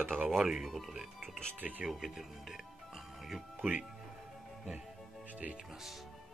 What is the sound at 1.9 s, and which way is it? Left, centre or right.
Music, centre.